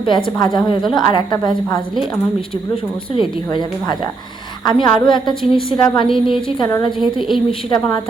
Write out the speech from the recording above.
Batch ভাজা হয়ে গেল, আর একটা ব্যাচ ভাজলেই আমার মিষ্টিগুলো সমস্ত রেডি হয়ে যাবে ভাজা। আমি আরও একটা চিনির শিরা বানিয়ে নিয়েছি, কেননা যেহেতু এই মিষ্টিটা বানাতে